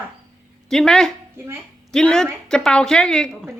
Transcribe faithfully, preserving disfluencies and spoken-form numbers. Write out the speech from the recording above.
กินไหม กินไหม กินหรือจะเป่าเค้กอีก โอ้